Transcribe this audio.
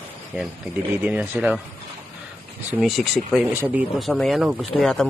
Yan, nagdididi na sila oh. Sumisiksik pa yung isa dito sa may ano, gusto yata.